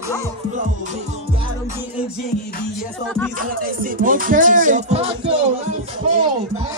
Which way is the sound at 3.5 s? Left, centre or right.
Right.